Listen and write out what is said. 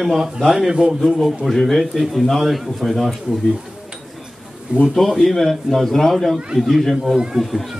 Дай ми Бог dugo poživeti i navek u pajdaštvu biti. U to ime nazdravljam i dižem ovu kupicu.